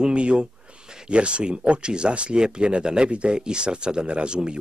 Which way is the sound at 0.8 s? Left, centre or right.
Centre.